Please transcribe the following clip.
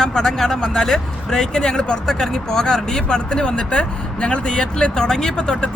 പടം കാണാൻ വന്നാൽ ബ്രേക്കിന് ഞങ്ങൾ പുറത്തൊക്കെ ഇറങ്ങി പോകാറുണ്ട്. ഈ പടത്തിന് വന്നിട്ട് ഞങ്ങൾ തിയേറ്ററിൽ തുടങ്ങിയപ്പോൾ തൊട്ട്.